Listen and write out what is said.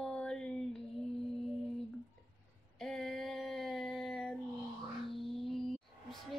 الضالين. آمين. بسم.